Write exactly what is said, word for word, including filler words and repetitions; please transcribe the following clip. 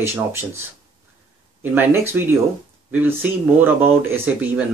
Options. In my next video, we will see more about S A P Event.